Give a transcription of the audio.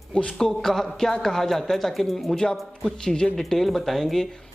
उसको क्या कहा जाता है, ताकि मुझे आप कुछ चीज़ें डिटेल बताएंगे।